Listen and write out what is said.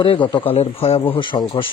গতকালের ভয়াবহ সংঘর্ষ।